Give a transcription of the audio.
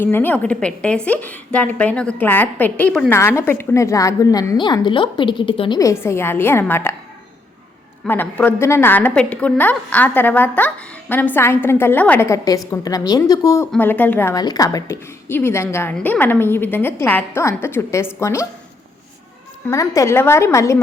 గిన్నెని ఒకటి పెట్టేసి దానిపైన ఒక క్లాత్ పెట్టి ఇప్పుడు నానబెట్టుకున్న రాగులన్నీ అందులో పిడికిటితోని వేసేయాలి అనమాట. మనం ప్రొద్దున నానబెట్టుకున్నాం, ఆ తర్వాత మనం సాయంత్రం కల్లా వడకట్టేసుకుంటున్నాం. ఎందుకు? మొలకలు రావాలి కాబట్టి. ఈ విధంగా అండి మనం ఈ విధంగా క్లాత్తో అంతా చుట్టేసుకొని మనం తెల్లవారి మళ్ళీ.